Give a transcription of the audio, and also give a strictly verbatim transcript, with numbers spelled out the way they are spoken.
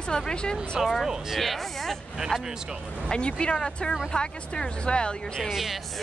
Celebrations? Or Of course. Yes. Yeah, yeah. And, And Experience Scotland. And you've been on a tour with Haggis Tours as well, you're saying? Yes.